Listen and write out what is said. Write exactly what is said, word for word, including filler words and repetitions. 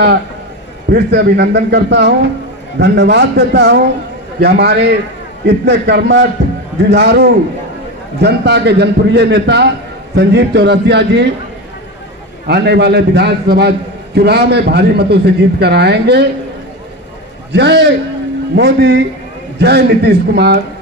फिर से अभिनंदन करता हूं, धन्यवाद देता हूं कि हमारे इतने कर्मठ, जुझारू, जनता के जनप्रिय नेता संजीव चौरसिया जी आने वाले विधानसभा चुनाव में भारी मतों से जीत कर आएंगे। जय मोदी, जय नीतीश कुमार।